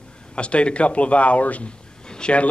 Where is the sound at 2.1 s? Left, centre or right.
Left.